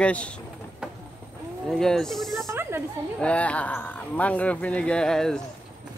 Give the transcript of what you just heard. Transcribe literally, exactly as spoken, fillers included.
Guys. Ini guys. Ya, mangrove ini guys.